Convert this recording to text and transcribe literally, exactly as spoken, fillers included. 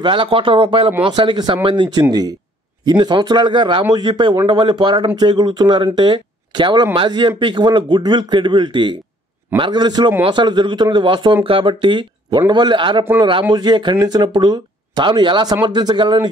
వేల కోట్ల రూపాయల మోసానికి సంబంధించింది. ఇన్ని సంవత్సరాలుగా రామోజీపై ఉండవల్లి పోరాటం చేయగలుగుతున్నారంటే కేవలం మాజీ ఎంపీకి ఉన్న good will, credibility. మార్గదర్శిలో మోసాలు జరుగుతున్నది వాస్తవం కాబట్టి ఉండవల్లి ఆరోపణలు రామోజీయే ఖండించినప్పుడు తాను ఎలా సమర్థించగలనని.